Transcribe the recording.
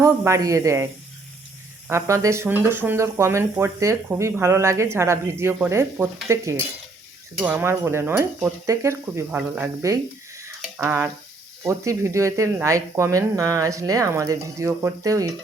বাড়িয়ে দেয়। আপনাদের সুন্দর সুন্দর কমেন্ট পড়তে খুবই ভালো লাগে, যারা ভিডিও করে প্রত্যেকের, শুধু আমার বলে নয়, প্রত্যেকের খুবই ভালো লাগবেই। আর প্রতি ভিডিওতে লাইক কমেন্ট না আসলে আমাদের ভিডিও করতেও।